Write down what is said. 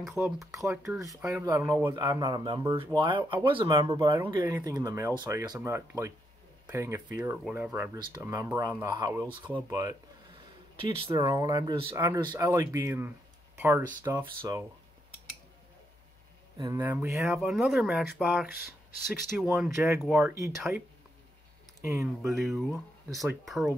Club collectors items. I don't know what, I'm not a member. Well, I was a member, but I don't get anything in the mail, so I guess I'm not like paying a fee or whatever. I'm just a member on the Hot Wheels Club, but to each their own. I like being part of stuff, so. And then we have another Matchbox 61 Jaguar E-Type in blue. It's like pearl.